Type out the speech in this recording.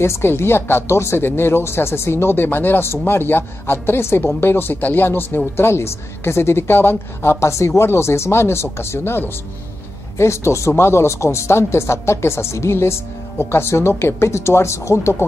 Es que el día 14 de enero se asesinó de manera sumaria a 13 bomberos italianos neutrales que se dedicaban a apaciguar los desmanes ocasionados. Esto, sumado a los constantes ataques a civiles, ocasionó que Petit Thouars, junto con